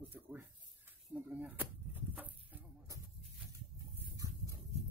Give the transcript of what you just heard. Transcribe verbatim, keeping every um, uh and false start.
Вот такой, например.